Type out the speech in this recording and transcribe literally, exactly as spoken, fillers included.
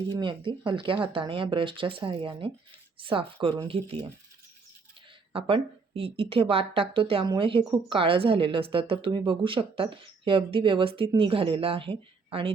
ही मी अगदी हलक्या हाताने या ब्रशच्या साहाय्याने साफ करून घेते आहे. आपण इथे वात टाकतो त्यामुळे हे खूप काळं झालेलं असतं, तर तुम्ही बघू शकतात हे अगदी व्यवस्थित निघालेलं आहे. आणि.